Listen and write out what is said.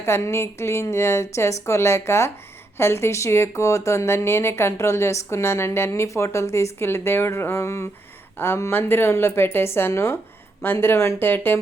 అన్నీ క్లీన్ చేసుకోలేక health issue ఎక్కువ అవుతుందని నేనే కంట్రోల్ చేసుకున్నానండి. అన్ని ఫోటోలు తీసుకెళ్ళి దేవుడు మందిరంలో పెట్టేశాను. మందిరం అంటే.